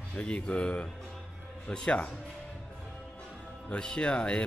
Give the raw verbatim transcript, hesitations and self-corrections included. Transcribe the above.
여기 그 러시아 러시아의.